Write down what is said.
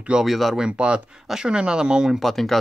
Portugal ia dar o empate. Acho que não é nada mau um empate em casa.